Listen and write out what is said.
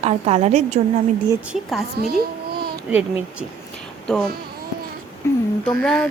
আর কালারের জন্য আমি দিয়েছি কাশ্মীরি রেড মির্চি। তো তোমরা